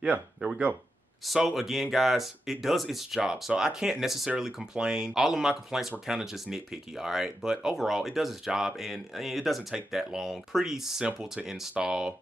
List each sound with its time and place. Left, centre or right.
0.4 s speech: right
1.2 s speech: centre